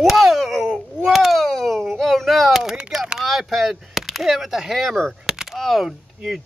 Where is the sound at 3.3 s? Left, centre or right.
Centre.